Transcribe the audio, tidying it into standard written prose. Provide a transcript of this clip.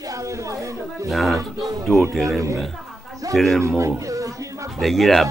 Nahan doo Terem ga. Terem mough, za yila.